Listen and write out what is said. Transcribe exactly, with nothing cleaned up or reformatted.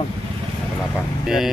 Delapan. Ini.